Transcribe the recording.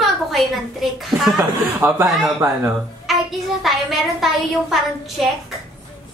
Ko kayo ng trick, ha? O, paano, paano? Artista tayo, meron tayo yung parang check.